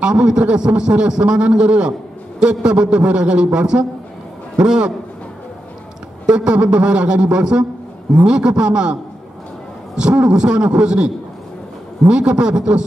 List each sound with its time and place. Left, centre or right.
0.0 s a man's voice: centre
6.2 s a man's voice: centre
10.2 s a man's voice: centre
12.1 s a man's voice: centre